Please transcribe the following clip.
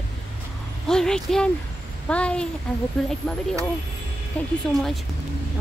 All right then, bye. I hope you liked my video. Thank you so much.